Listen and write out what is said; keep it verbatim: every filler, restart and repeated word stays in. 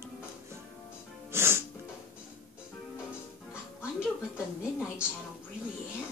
I wonder what the Midnight Channel really is.